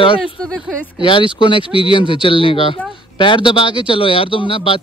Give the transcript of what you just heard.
तो देखो इसका। यार इसको ना एक्सपीरियंस है चलने का, पैर दबा के चलो यार तुम ना बात।